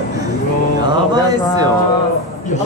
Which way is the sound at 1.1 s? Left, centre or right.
Centre.